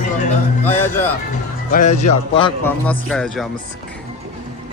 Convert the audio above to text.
Kayacak. Kayacak. Bak bakalım nasıl kayacağımız.